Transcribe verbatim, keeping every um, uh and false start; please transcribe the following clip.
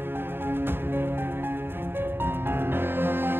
(no speech)